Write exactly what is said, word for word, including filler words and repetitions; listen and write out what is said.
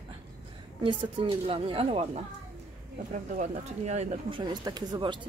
Niestety nie dla mnie, ale ładna. Naprawdę ładna, czyli ja jednak muszę mieć takie, zobaczcie.